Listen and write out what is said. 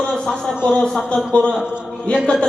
सहा सहा पोरं, सात सात पोरं एकत्र.